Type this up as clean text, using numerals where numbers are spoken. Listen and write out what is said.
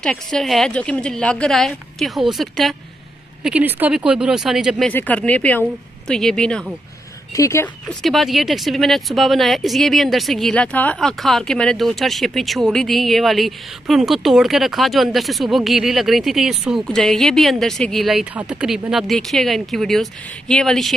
Texture है जो कि मुझे लग रहा है कि हो सकता है, लेकिन इसका भी कोई भरोसा नहीं, जब मैं इसे करने पे आऊँ तो ये भी ना हो, ठीक है। उसके बाद ये टेक्सचर भी मैंने आज सुबह बनाया, ये भी अंदर से गीला था, अखार के मैंने 2-4 शेपें छोड़ ही दी ये वाली, फिर उनको तोड़ के रखा जो अंदर से सुबह गीली लग रही थी कि ये सूख जाए, ये भी अंदर से गीला ही था तकरीबन। आप देखिएगा इनकी वीडियोस, ये वाली शेप।